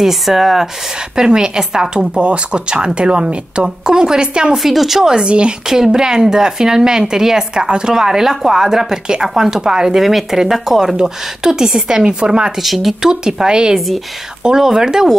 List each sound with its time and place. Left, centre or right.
0.0 s speech: centre
1.1 s speech: centre
4.6 s speech: centre
5.1 s speech: right; by 9.6 s centre
9.6 s speech: centre
9.9 s speech: centre
12.6 s speech: centre
13.0 s speech: centre
13.7 s speech: centre
14.4 s speech: centre